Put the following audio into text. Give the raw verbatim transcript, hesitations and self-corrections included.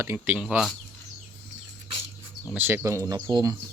ติ่งๆพอ มาเช็คเบิ่งอุณหภูมิ